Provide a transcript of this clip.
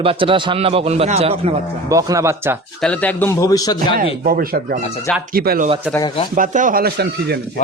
বাচ্চাটা সান্না বকন বাচ্চা? বকনা বাচ্চা। বকনা বাচ্চা, তাহলে তো একদম ভবিষ্যৎ গাভী। ভবিষ্যৎ গাভী। আচ্ছা, জাত কি পেলো বাচ্চাটা কাকা? বাচ্চাও হলস্টাইন ফ্রিজিয়ান।